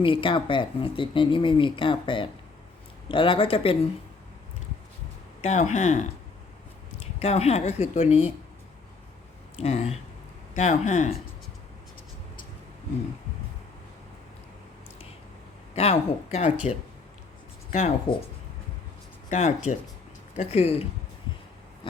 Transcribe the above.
มี 98นะติดในนี้ไม่มี 98 แล้วเราก็จะเป็น 95 95 ก็คือตัวนี้ 95 96 97 96 97 ก็คือ